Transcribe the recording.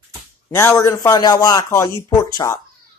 Now we're going to find out why I call you Pork Chop.